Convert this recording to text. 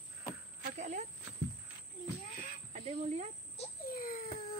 Kakek lihat? Lihat. Ada yang mau lihat? Iya.